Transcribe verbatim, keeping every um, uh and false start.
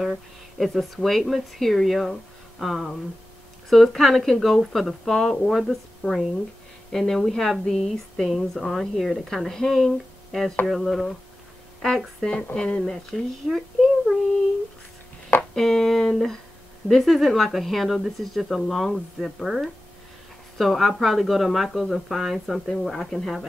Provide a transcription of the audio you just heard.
It's a suede material. Um, so it kinda can go for the fall or the spring. And then we have these things on here that kinda hang as your little accent, and it matches your earrings. And this isn't like a handle, this is just a long zipper. So I'll probably go to Michael's and find something where I can have a